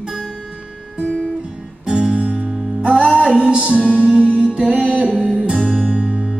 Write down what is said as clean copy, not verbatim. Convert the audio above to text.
愛してる。